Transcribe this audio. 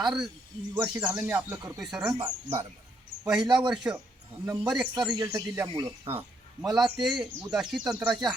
4 वर्ष झालं मी आपलं करतोय सर. बर बर बर पहिला वर्ष नंबर एकचा रिझल्ट दिल्यामुळं मला ते उदासी तंत्राच्या.